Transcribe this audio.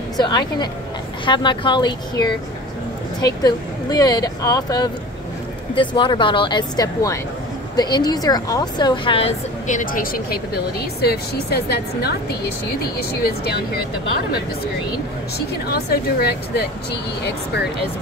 So I can have my colleague here take the lid off of this water bottle as step one. The end user also has annotation capabilities, so if she says that's not the issue, the issue is down here at the bottom of the screen, she can also direct the GExpert as